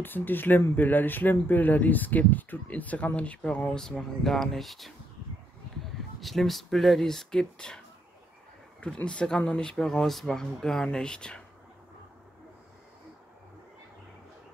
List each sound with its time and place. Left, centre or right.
0.0 s speech: left; by 4.9 s centre
6.2 s speech: centre
8.8 s speech: centre